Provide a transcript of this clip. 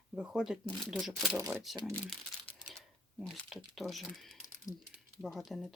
Виходить, ну, дуже подобається мені. Ось тут теж багато.